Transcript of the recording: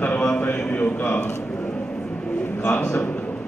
తర్వాత ఇది ఒక కాన్సెప్ట్.